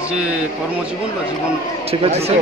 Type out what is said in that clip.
যে কর্মজীবন বা জীবন। ঠিক আছে স্যার।